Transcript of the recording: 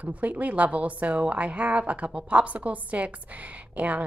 completely level. So I have a couple popsicle sticks and